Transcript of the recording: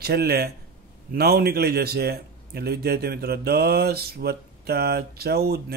છેલ્લે 9 નીકળી જશે. એટલે વિદ્યાર્થી મિત્રો, 10 વત્તા 14 ને.